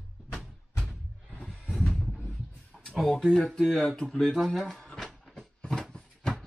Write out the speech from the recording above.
Og det her, det er dubletter her.